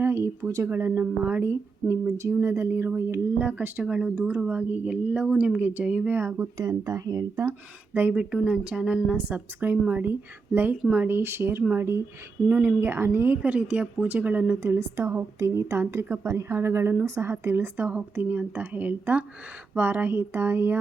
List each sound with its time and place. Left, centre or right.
0.0 s speech: right
0.7 s a woman's voice: right
3.8 s a woman's voice: centre
5.5 s a woman's voice: right
6.7 s speech: right
8.1 s a woman's voice: centre; by 12.0 s right
12.5 s a woman's voice: right